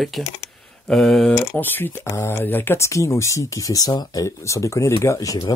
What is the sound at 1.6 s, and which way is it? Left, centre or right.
Speech, left.